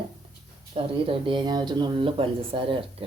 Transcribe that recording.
കറി റെഡിയായി. ഞാൻ ഒരു നുള്ളു പഞ്ചസാര ഇറക്കണം.